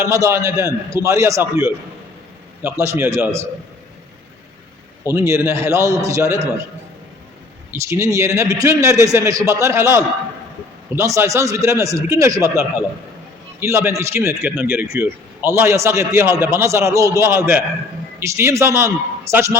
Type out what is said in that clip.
Darmadağın eden kumarı yasaklıyor. Yaklaşmayacağız. Onun yerine helal ticaret var. İçkinin yerine bütün neredeyse meşrubatlar helal. Buradan saysanız bitiremezsiniz. Bütün meşrubatlar helal. İlla ben içki mi tüketmem gerekiyor? Allah yasak ettiği halde, bana zararlı olduğu halde, içtiğim zaman saçma.